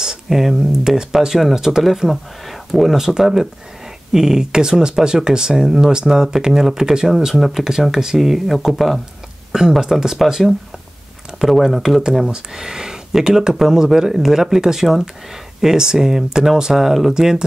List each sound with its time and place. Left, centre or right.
0.3 s speech: centre
1.8 s speech: centre
7.3 s speech: centre
9.5 s speech: centre
12.3 s speech: centre